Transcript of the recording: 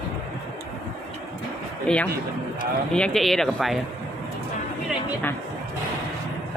อีหยัง อีหยังจะเอเดี๋ยวก็ไป อ่ะ